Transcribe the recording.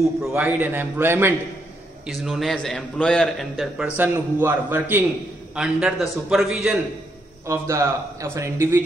Provide an employment is known as employer, and the person who are working under the supervision of an individual.